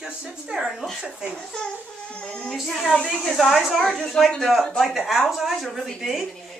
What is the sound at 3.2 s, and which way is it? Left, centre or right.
Speech, centre.